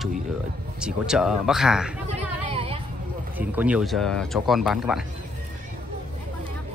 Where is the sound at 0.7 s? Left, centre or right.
Centre.